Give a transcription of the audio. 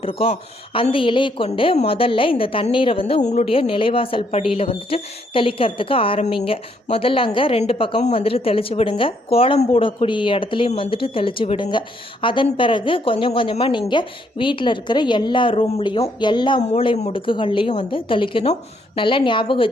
போட்டிருக்கோம். அந்த இலையை கொண்டு முதல்ல இந்த தண்ணீரை வந்து உங்களுடைய நிலைவாசல் படியில் வந்துட்டு தெளிக்கிறதுக்கு ஆரம்பிங்க. முதல்ல அங்கே ரெண்டு பக்கமும் வந்துட்டு தெளித்து விடுங்க. கோலம் போடக்கூடிய இடத்துலையும் வந்துட்டு தெளித்து விடுங்க. அதன் பிறகு கொஞ்சம் கொஞ்சமாக நீங்கள் வீட்டில் இருக்கிற எல்லா ரூம்லேயும் எல்லா மூலை முடுக்குகள்லேயும் வந்து தெளிக்கணும். நல்லா ஞாபகம்.